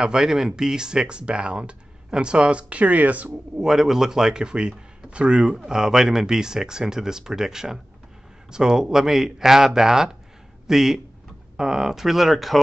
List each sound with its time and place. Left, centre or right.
0.0 s speech: centre; by 3.3 s right
3.5 s speech: centre